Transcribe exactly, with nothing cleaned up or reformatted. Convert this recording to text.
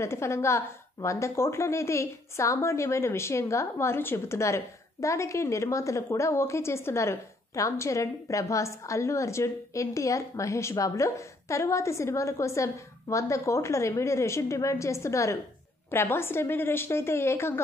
ప్రతిఫలంగా వంద కోట్లనేది సామాన్యమైన విషయంగా వారు చెబుతున్నారు. దానికి నిర్మాతలు కూడా ఓకే చేస్తున్నారు. రామ్ చరణ్, ప్రభాస్, అల్లు అర్జున్, ఎన్టీఆర్, మహేష్ బాబులు తరువాతి సినిమాల కోసం వంద కోట్ల రెమ్యూనరేషన్ డిమాండ్ చేస్తున్నారు. ప్రభాస్ రెమ్యూనరేషన్ అయితే ఏకంగా